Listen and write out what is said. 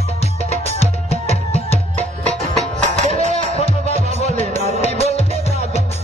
ছেলে এখন বাবা বলে, নাতি বলবে দাদু।